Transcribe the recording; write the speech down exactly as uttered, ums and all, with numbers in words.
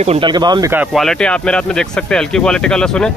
Quintal के भाव में बिका है। क्वालिटी आप मेरे हाथ में देख सकते हैं, हल्की क्वालिटी का लहसुन है।